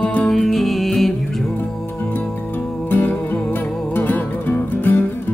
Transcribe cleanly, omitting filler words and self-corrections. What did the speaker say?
In New York.